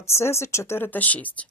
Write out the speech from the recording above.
Абсциси 4 та 6.